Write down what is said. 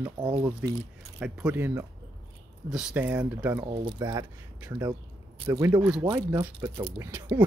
I'd put in the stand, done all of that. Turned out the window was wide enough, but the window